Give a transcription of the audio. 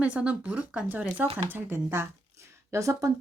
에서는 무릎 관절에서 관찰된다. 여섯 번째.